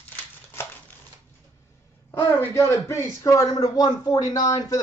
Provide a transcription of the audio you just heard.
All right, we got a base card number to 149 for the